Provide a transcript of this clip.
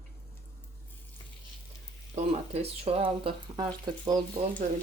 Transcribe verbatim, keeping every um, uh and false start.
Domates çoğaldı. Artık bol bol böyle.